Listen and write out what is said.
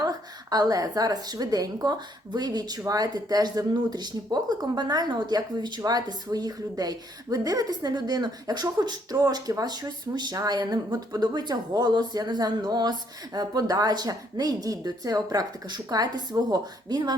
Але зараз швиденько ви відчуваєте теж за внутрішнім покликом, банально, от як ви відчуваєте своїх людей. Ви дивитесь на людину, якщо хоч трошки вас щось смущає, не от подобається голос, я не знаю, нос, подача, не йдіть до цього практика, шукайте свого. Він вам.